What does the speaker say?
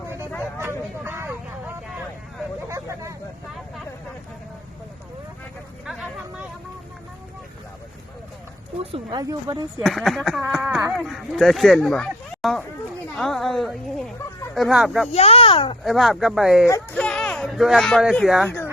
ผู้สูงอายุไม่ได้เสียเงินนะคะ ใจเส้นบ่เอา ไอ้ภาพกับ ไอ้ภาพกับใบ ตัวแอดบ่ได้เสีย